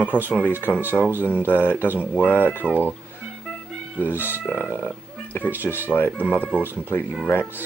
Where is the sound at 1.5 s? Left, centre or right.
Left.